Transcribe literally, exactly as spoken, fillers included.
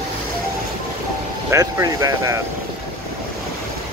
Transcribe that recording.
That's pretty badass.